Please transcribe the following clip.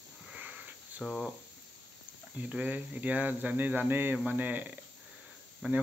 চ' সেইটোৱে এতিয়া জানেই মানে।